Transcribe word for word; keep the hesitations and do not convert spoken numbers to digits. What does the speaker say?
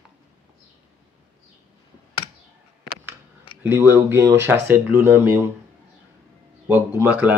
Li wè ou gen yon chasè dlo nan men ou. W ap goumen ak.